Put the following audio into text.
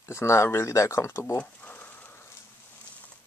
It's not really that comfortable.